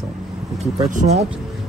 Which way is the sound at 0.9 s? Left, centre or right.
Right.